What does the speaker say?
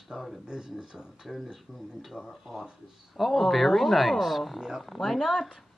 Start a business. I'll turn this room into our office. Oh, very nice. Yep. Why not?